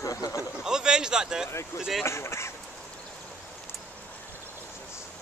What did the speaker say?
I'll avenge that debt today.